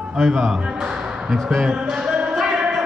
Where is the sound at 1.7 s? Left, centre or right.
Centre.